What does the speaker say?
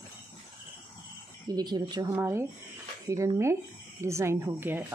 ये देखिए बच्चों, हमारे हिरन में डिज़ाइन हो गया है।